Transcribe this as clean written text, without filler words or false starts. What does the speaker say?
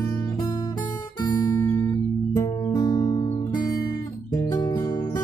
(no speech)